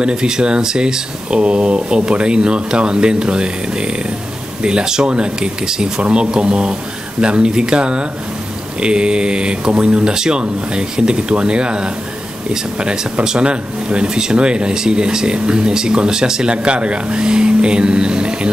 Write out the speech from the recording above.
Beneficio de ANSES o por ahí no estaban dentro de la zona que se informó como damnificada, como inundación, hay gente que estuvo anegada. Para esas personas el beneficio no era, es decir, cuando se hace la carga en